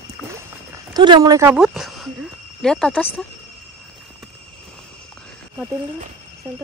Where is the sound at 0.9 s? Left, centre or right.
Centre.